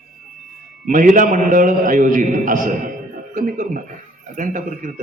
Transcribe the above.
महिला मंडळ आयोजित असं कमी करू नका, घंटाभर कीर्तन.